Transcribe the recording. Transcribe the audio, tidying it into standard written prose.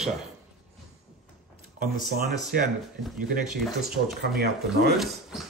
On the sinus here, and you can actually get discharge coming out the nose.